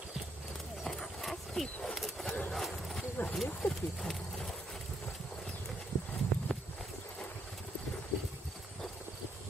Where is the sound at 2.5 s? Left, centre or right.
Centre.